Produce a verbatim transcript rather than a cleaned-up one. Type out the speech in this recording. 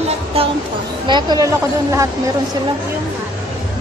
Lockdown pa. Kaya kilala ko doon lahat. Meron sila. Yung nga.